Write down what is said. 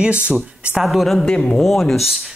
Isso, está adorando demônios.